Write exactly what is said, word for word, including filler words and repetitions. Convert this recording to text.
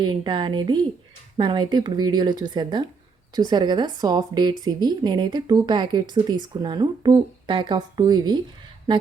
ఏంటా అనేది మనమైతే ఇప్పుడు వీడియోలో చూసేద్దాం. చూసారు కదా, సాఫ్ట్ డేట్స్ ఇవి. నేనైతే టూ ప్యాకెట్స్ తీసుకున్నాను, two pack of two ఇవి. నాకు.